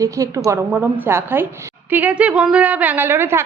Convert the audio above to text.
দেখি একটু গরম গরম চা খাই। ঠিক আছে বন্ধুরা, ব্যাঙ্গালোরে।